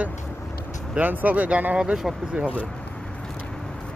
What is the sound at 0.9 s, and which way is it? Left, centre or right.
Speech, right.